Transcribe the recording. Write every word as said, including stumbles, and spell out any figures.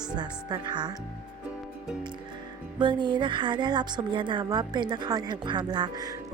ซัสนะคะ เมืองนี้นะคะได้รับสมญานามว่าเป็นนครแห่งความรัก